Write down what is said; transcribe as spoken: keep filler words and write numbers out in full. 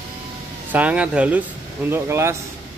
Sangat halus untuk kelas.